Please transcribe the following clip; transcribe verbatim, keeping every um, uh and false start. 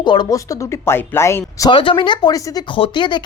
গর্ভস্থ দুটি পাইপলাইন। সরজমিনে পরিস্থিতি খতিয়ে দেখে।